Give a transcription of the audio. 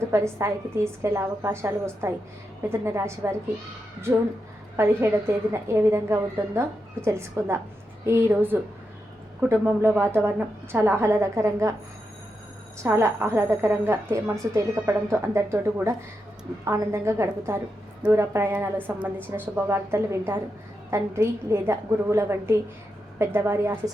తదుపరి స్థాయికి తీసుకెళ్లే అవకాశాలు వస్తాయి. మిథున రాశి వారికి జూన్ 17వ తేదీన ఏ విధంగా ఉంటుందో తెలుసుకుందాం. ఈరోజు కుటుంబంలో వాతావరణం చాలా ఆహ్లాదకరంగా మనసు తేలికపడంతో అందరితోటి కూడా ఆనందంగా గడుపుతారు. దూర ప్రయాణాలకు సంబంధించిన శుభవార్తలు వింటారు. తండ్రి లేదా గురువుల వంటి పెద్దవారి ఆశీస్సులు.